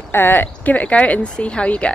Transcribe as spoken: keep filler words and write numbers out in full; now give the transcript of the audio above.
Uh, give it a go and see how you go.